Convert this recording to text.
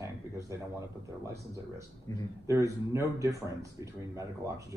Tank because they don't want to put their license at risk. There is no difference between medical oxygen.